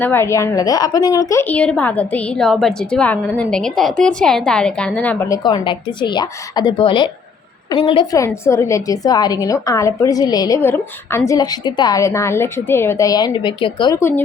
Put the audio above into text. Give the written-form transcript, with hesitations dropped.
വഴിയാണുള്ളത്. അപ്പോൾ നിങ്ങൾക്ക് ഈ ഒരു ഭാഗത്ത് ഈ ലോ ബഡ്ജറ്റ് വാങ്ങണമെന്നുണ്ടെങ്കിൽ തീർച്ചയായും താഴെ കാണുന്ന നമ്പറിൽ കോൺടാക്റ്റ് ചെയ്യുക. അതുപോലെ നിങ്ങളുടെ ഫ്രണ്ട്സോ റിലേറ്റീവ്സോ ആരെങ്കിലും ആലപ്പുഴ ജില്ലയിൽ വെറും 5 ലക്ഷത്തിൽ താഴെ 4,75,000 രൂപയ്ക്കൊക്കെ ഒരു കുഞ്ഞു